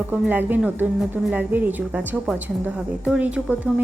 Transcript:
রকম লাগবে, নতুন নতুন লাগবে, রিজুর কাছেও পছন্দ হবে। তো রিজু প্রথমে